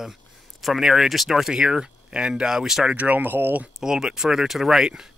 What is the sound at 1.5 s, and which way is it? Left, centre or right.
Speech, centre.